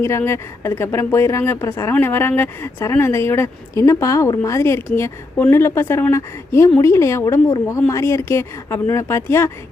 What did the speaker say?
அப்படிங்கிறாங்க. அதுக்கப்புறம் போயிடுறாங்க. அப்புறம் சரவணன் வராங்க. சரவணன் அந்த கையோட, என்னப்பா ஒரு மாதிரியா இருக்கீங்க? ஒன்றும் இல்லைப்பா சரவணா. ஏன் முடியலையா? உடம்பு ஒரு முகம் மாதிரியா இருக்கே அப்படின்னு. பார்த்தியா?